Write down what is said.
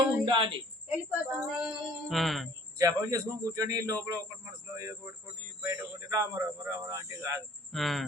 ఉండాలి. జపం చేసుకుని కూర్చొని లోపల ఒకటి మనసులో ఏదో పెట్టుకొని బయట ఒకటి రామ రామ రామ రామ అంటే కాదు.